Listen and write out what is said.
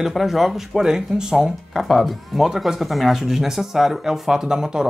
Para jogos, porém com som capado. Uma outra coisa que eu também acho desnecessário é o fato da Motorola